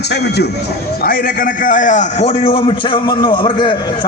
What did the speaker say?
നിക്ഷേപിച്ചു. ആയിരക്കണക്കായ കോടി രൂപ നിക്ഷേപം വന്നു. അവർക്ക്.